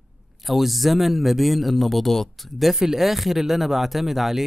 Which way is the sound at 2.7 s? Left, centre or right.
Centre.